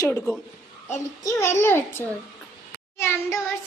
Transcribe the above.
കൊടുക്കും. എനിക്ക് വെള്ളം വെച്ചു കൊടുക്കും. 2 വർഷം.